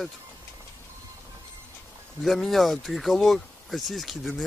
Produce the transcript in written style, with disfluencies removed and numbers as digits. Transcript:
Для меня триколор российский, ДНР.